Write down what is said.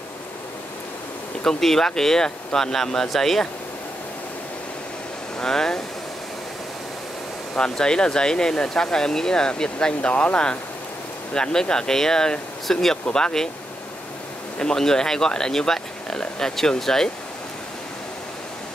Thì công ty bác ấy toàn làm giấy à. Đấy. Toàn giấy là giấy nên là chắc là em nghĩ là biệt danh đó là gắn với cả cái sự nghiệp của bác ấy. Nên mọi người hay gọi là như vậy, là trường giấy.